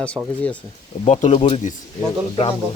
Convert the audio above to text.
6 KG আছে। বোতলে ভরি this. Drum.